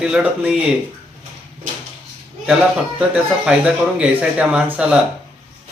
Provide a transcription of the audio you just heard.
लढत नाहीये, त्याला फक्त त्याचा फायदा करून घ्यायचा आहे त्या माणसाला.